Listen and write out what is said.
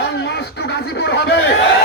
Long March two Gazipur হবে।